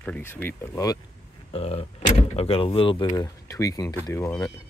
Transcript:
Pretty sweet, I love it. I've got a little bit of tweaking to do on it.